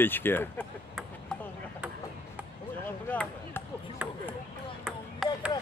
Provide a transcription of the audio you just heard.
Речке.